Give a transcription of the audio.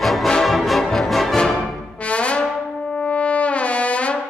(no speech)